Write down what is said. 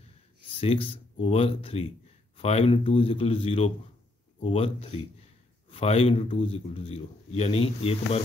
6 over 3, 5 into 2 is equal to 0 over 3, 5 into 2 is equal to 0, यानी एक बार।